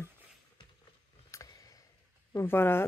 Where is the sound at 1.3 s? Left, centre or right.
Left.